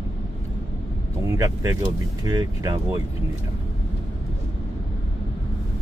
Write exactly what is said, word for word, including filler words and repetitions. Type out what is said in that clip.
동작대교 밑을 지나고 있습니다.